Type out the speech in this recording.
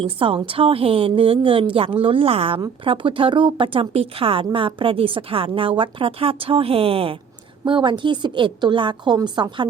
สองช่อแฮเนื้อเงินอย่างล้นหลาม พระพุทธรูปประจำปีขานมาประดิษฐานณวัดพระธาตุช่อแฮ เมื่อวันที่ 11 ตุลาคม